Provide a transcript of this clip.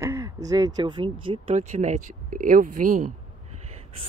Gente, eu vim de trotinete. Eu vim.